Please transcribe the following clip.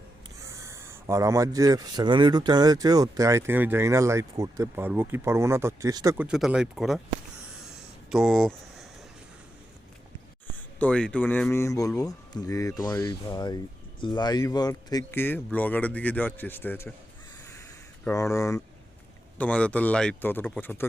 আর আমার যে second YouTube channel আছে, ওতে I think আমি জানি না লাইভ করতে পারবো কি পারবো না, তো চেষ্টা করছি তো লাইভ করা। তো তো এইটুকুনি আমি বলবো যে তোমার এই ভাই লাইভার থেকে ব্লগারের দিকে যাওয়ার চেষ্টা আছে, কারণ তোমাদের তো লাইভ তো অতটা পছন্দ।